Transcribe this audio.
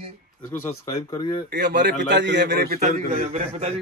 इसको सब्सक्राइब करिए, ये हमारे पिताजी है, मेरे पिताजी।